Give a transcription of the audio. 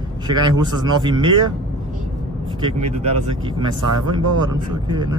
Chegar em Russas às 9:30. Fiquei com medo delas aqui começar, eu vou embora, não sei o que, né?